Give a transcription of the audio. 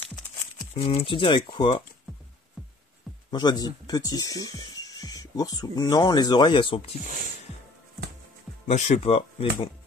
Tu dirais quoi? Moi, j'aurais dit petit ours ou... Non, les oreilles, elles sont petites. Bah, je sais pas, mais bon.